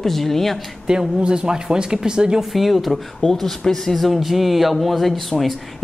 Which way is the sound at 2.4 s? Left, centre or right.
Centre.